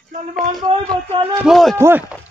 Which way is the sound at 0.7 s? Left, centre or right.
Right.